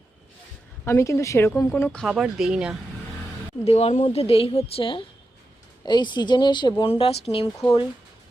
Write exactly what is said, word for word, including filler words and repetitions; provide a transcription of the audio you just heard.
আমি কিন্তু সেরকম কোনো খাবার দেই না। দেওয়ার মধ্যে দেই হচ্ছে এই সিজনে এসে বোনডাস্ট, নিমখোল।